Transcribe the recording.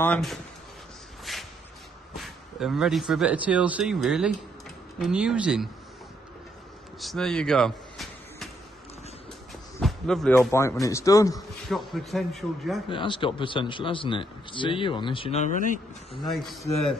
Time and ready for a bit of TLC really, and using. So there you go. Lovely old bike when it's done. It's got potential, Jack. It has got potential, hasn't it? I can see you on this, you know, Rennie. A nice.